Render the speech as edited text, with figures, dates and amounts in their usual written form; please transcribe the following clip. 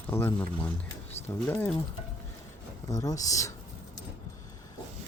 Але нормальний. Вставляємо. Раз.